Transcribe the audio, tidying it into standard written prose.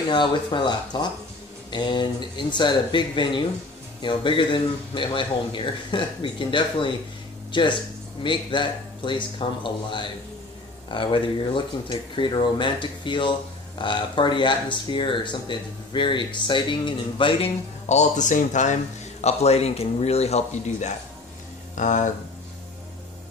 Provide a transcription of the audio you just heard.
Now with my laptop and inside a big venue, you know, bigger than my home here, we can definitely just make that place come alive. Whether you're looking to create a romantic feel, party atmosphere, or something that's very exciting and inviting all at the same time, uplighting can really help you do that.